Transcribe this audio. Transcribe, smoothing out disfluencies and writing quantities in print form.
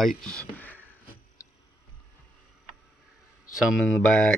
Lights, some in the back.